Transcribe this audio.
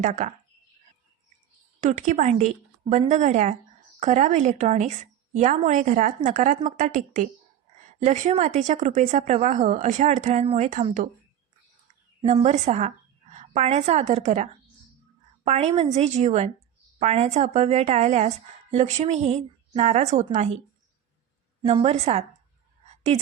टाका. तुटकी भांडी, बंद घड्याळ, खराब इलेक्ट्रॉनिक्स यामुळे घरात नकारात्मकता टिकते. लक्ष्मी मातेच्या कृपेचा प्रवाह अशा अडथळ्यांमुळे थांबतो. नंबर 6, पाण्याचा आदर करा. पाणी म्हणजे जीवन. पाण्याचा अपव्यय टाळल्यास लक्ष्मीही नाराज होत नाही. नंबर 7.